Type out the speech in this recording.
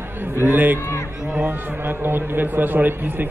Les concurrents sont maintenant une nouvelle fois sur les pistes.